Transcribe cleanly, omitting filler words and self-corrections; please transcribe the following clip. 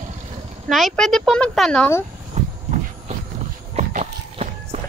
Nay, pwede po magtanong?